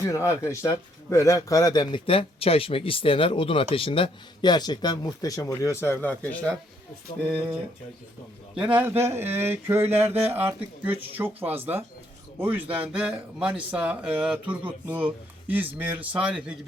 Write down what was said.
Arkadaşlar böyle Karademlik'te çay içmek isteyenler odun ateşinde gerçekten muhteşem oluyor sevgili arkadaşlar. Genelde köylerde artık göç çok fazla. O yüzden de Manisa, Turgutlu, İzmir, Salihli gibi.